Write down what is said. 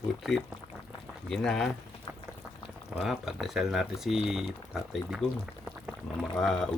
Food trip. Sige na ha. Pagdasal natin si Tatay Digong. Maka.